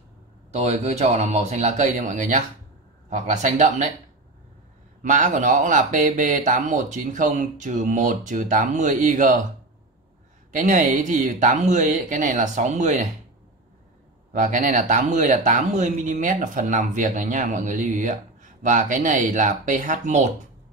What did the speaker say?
Tôi cứ cho là màu xanh lá cây đi mọi người nhá, hoặc là xanh đậm đấy. Mã của nó cũng là PB8190-1-80IG. Cái này thì 80 ấy, cái này là 60 này. Và cái này là 80, là 80 mm là phần làm việc này nha, mọi người lưu ý ạ. Và cái này là PH1.